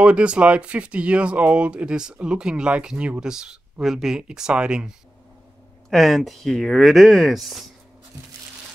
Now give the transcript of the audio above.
It is like 50 years old, it is looking like new. This will be exciting. And here it is.